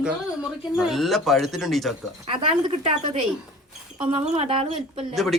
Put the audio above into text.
നല്ല പഴുത്തിട്ടുണ്ട് ഈ ചക്ക. അതാണ് ഇത് കിട്ടാത്തതേ. ഒന്നാമത് മടാള് വലിപ്പല്ല. ഇത്.